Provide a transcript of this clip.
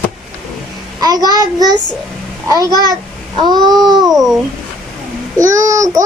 I got this. I got, oh, look.